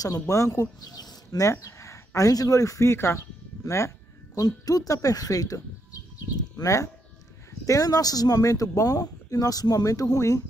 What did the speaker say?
No banco, né? A gente glorifica, né? Quando tudo tá perfeito, né? Tem os nossos momentos bons e nossos momentos ruins.